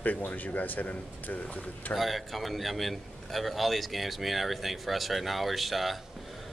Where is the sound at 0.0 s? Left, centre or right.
Left.